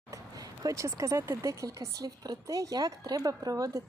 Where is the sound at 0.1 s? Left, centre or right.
Right.